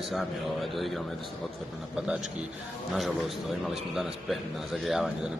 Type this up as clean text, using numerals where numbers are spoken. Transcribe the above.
Sami da igramo jednostavno otvoreno napadački. Nažalost, imali smo danas peh na zagrijavanju da nam